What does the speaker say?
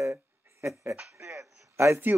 Yes. I still.